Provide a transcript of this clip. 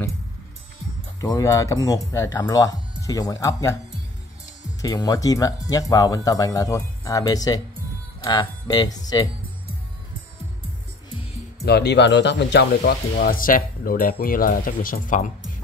Chỗ cắm nguồn đây là trạm loa, sử dụng bằng ốc nha, sử dụng mỏ chim đó, nhét vào bên ta vặn lại thôi. A B C A B C. Rồi đi vào nội thất bên trong để các bác cùng xem độ đẹp cũng như là chất lượng sản phẩm.